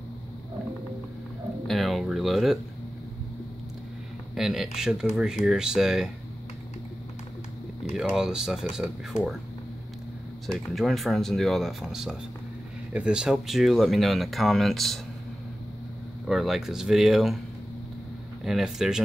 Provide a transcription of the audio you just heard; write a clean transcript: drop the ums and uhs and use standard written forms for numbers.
And it'll reload it. And it should over here say all the stuff it said before. So you can join friends and do all that fun stuff. If this helped you, let me know in the comments or like this video. And if there's